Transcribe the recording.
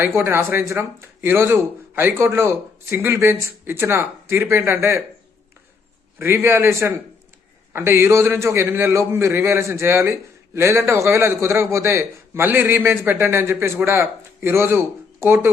హైకోర్టుని ఆశ్రయించడం. ఈరోజు హైకోర్టులో సింగిల్ బెంచ్ ఇచ్చిన తీర్పు ఏంటంటే, రీవాల్యుయేషన్ అంటే ఈ రోజు నుంచి ఒక 8 నెలల లోపు మీరు రీవాల్యుయేషన్ చేయాలి, లేదంటే ఒకవేళ అది కుదరకపోతే మళ్ళీ రీబెంచ్ పెట్టండి అని చెప్పేసి కూడా ఈరోజు కోర్టు.